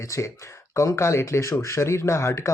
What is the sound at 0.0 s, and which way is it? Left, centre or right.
Speech, left.